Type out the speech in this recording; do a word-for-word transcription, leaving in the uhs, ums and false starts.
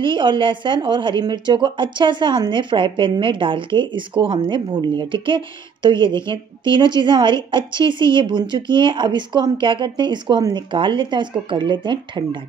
और लहसुन और हरी मिर्चों को अच्छा सा हमने फ्राई पैन में डाल के इसको हमने भून लिया, ठीक है। तो ये देखें तीनों चीज़ें हमारी अच्छी सी ये भुन चुकी हैं। अब इसको हम क्या करते हैं, इसको हम निकाल लेते हैं, इसको कर लेते हैं ठंडा।